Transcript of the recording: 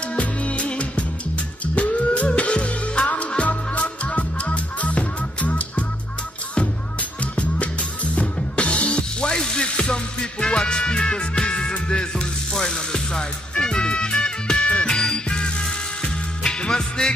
Me. Why is it some people watch people's business and theirs own spoil on the side? Foolish. You must take.